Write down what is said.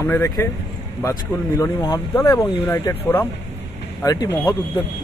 সামনে রেখে বাজকুল মিলনী মহাবিদ্যালয় এবং ইউনাইটেড ফোরাম আরেকটি মহৎ উদ্যোগ।